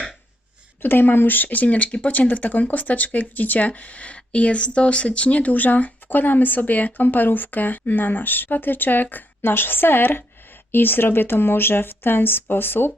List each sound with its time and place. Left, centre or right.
0.8 s speech: left